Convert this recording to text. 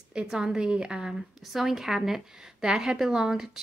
It's on the sewing cabinet that had belonged